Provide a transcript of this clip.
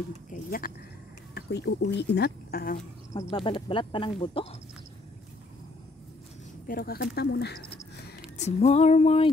Kaya ako'y uuwi na. Magbabalat-balat pa ng buto. Pero kakanta muna. Tomorrow morning.